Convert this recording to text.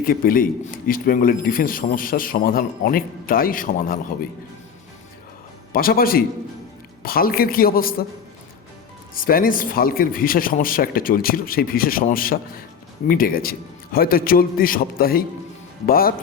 পেলেই ইস্টবেঙ্গলের ডিফেন্স সমস্যার সমাধান অনেকটাই সমাধান হবে। পাশাপাশি ফালকের কী অবস্থা? স্প্যানিশ ফালকের ভিসা সমস্যা একটা চলছিল, সেই ভিসা সমস্যা মিটে গেছে। হয়তো চলতি সপ্তাহেই বা